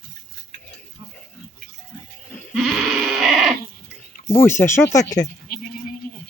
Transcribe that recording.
Буся, що таке?